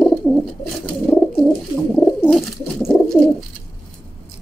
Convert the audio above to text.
(no speech)